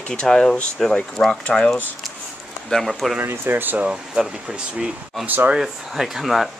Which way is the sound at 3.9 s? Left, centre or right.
Centre.